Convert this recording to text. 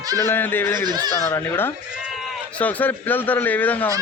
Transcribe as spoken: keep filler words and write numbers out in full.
పిల్లలు అనేది ఏ విధంగా దించుతున్నారు అన్ని కూడా. సో ఒకసారి పిల్లల ధరలు ఏ విధంగా.